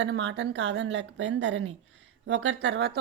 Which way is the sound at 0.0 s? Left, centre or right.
Right.